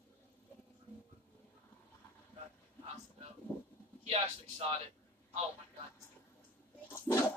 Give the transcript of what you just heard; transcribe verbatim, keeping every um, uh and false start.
He actually shot it. Oh my god.